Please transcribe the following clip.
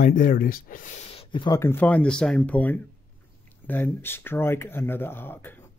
There it is. If I can find the same point, then strike another arc.